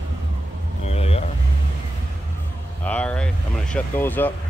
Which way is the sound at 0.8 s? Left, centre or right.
Centre.